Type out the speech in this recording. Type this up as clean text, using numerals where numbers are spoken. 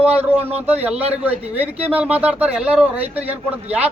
ಅನ್ನುವಂಥದ್ದು ಎಲ್ಲರಿಗೂ ಐತಿ. ವೇದಿಕೆ ಮೇಲೆ ಮಾತಾಡ್ತಾರೆ ಎಲ್ಲರೂ, ರೈತರಿಗೆ ಏನು ಕೊಡಂತ ಯಾಕೆ.